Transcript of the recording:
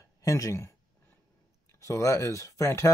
hinging. So that is fantastic.